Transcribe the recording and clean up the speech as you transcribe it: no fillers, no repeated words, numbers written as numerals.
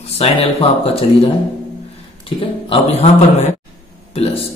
Sine alpha आपका चल ही रहा है, ठीक है। अब यहां पर मैं प्लस।